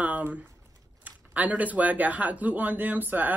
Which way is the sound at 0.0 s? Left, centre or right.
Right.